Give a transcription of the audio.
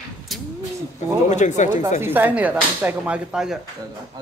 ស៊ីពួនជើងសេះជើងសេះ ស៊ីសេះនេះដាក់ស៊ីសេះកុំឲ្យគេទៅ។